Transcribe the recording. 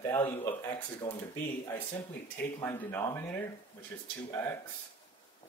Value of x is going to be, I simply take my denominator, which is 2x,